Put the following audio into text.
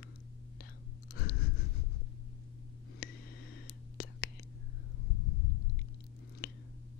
No. It's okay.